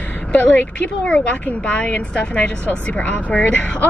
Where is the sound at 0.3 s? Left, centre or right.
Left.